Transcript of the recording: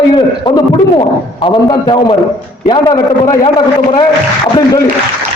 வந்து புடுங்குவான். அவன் தான் தேவமாறு. ஏன்டா வெட்ட போற, ஏன்டா குத்த போற அப்படின்னு சொல்லி.